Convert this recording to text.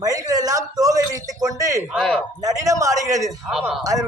மயில்கள் எல்லாம் தோகை விரித்துக் கொண்டு நடினம் ஆடுகிறது. அதில்.